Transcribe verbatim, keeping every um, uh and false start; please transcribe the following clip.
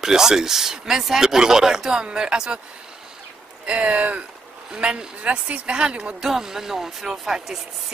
Precis. Det borde Men sen att man bara vara det. Dömer, alltså, eh, men rasism, det handlar ju om att döma någon för att faktiskt.